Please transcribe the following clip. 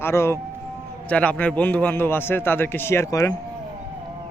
আরও যারা আপনার বন্ধু বান্ধব আছে তাদেরকে শেয়ার করেন।